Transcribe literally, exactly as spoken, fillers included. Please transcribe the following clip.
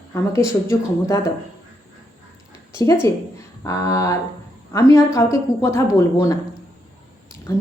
আমাকে সহ্য ক্ষমতা দাও, ঠিক আছে? আর আমি আর কাউকে কুকথা বলবো না। আমি।